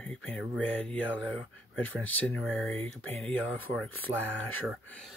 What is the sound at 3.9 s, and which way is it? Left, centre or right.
Speech, left.